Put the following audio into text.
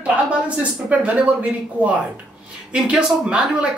Trial balance is prepared whenever we required. In case of manual